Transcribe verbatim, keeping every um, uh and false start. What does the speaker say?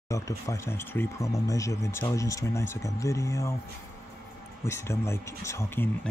Doctor five times three promo measure of intelligence, twenty-nine second video. We see them like talking.